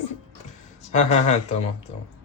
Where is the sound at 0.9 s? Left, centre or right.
Centre.